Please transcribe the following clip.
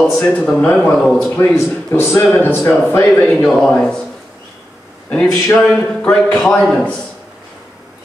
Lot said to them, "No, my lords, please, your servant has found favor in your eyes, and you've shown great kindness.